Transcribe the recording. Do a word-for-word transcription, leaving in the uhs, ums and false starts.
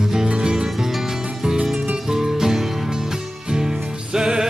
Все.